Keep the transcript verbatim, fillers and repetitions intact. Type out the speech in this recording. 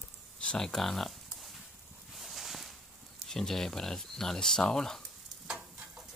晒干了，现在把它拿来烧了。